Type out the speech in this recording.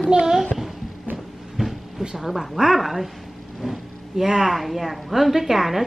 Mẹ. Tôi sợ bà quá bà ơi. Già, già còn hơn trái cà nữa.